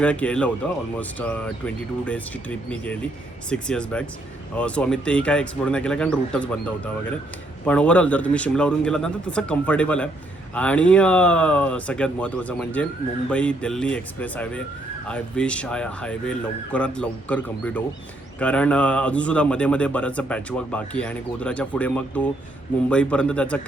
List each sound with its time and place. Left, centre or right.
0.0 s speech: centre